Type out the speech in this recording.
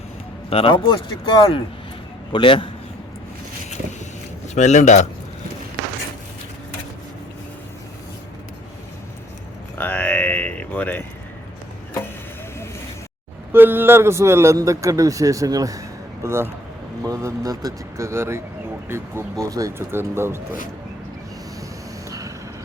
Chicken. പൊളിയാ, സ്മെല്ലുണ്ടാ? പോരെ. ഇപ്പൊ എല്ലാവർക്കും സുഖമല്ല? എന്തൊക്കെയുണ്ട് വിശേഷങ്ങൾ? ഇപ്പൊ നമ്മൾ ഇന്നലത്തെ ചിക്കൻ കറി കൂട്ടി കുബൂസ് കഴിച്ചൊക്കെ എന്താ അവസ്ഥ?